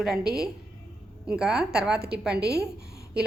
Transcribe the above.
చూడండి. ఇంకా తర్వాత టిప్ అండి. ఇలా.